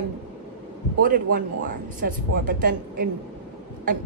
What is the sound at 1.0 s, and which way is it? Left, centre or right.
A woman's voice, right.